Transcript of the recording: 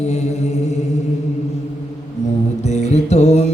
মোদের তুমি।